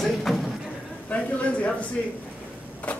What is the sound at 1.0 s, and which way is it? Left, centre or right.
Speech, left.